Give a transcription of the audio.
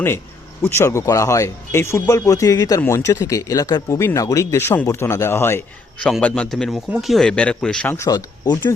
উৎসর্গ করা হয়। এই ফুটবল প্রতিযোগিতার মঞ্চ থেকে এলাকার প্রবীণ নাগরিকদের সংবর্ধনা দেওয়া হয়। সংবাদ মাধ্যমের মুখোমুখি হয়ে ব্যারাকপুরের সাংসদ অর্জুন।